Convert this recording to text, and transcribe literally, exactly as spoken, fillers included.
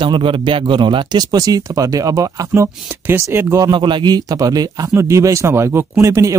Download गरेर back गर्नुहोला। त्यसपछि तपाईहरुले अब आफ्नो फेस एड गर्नको लागि तपाईहरुले आफ्नो डिभाइसमा भएको कुनै पनि।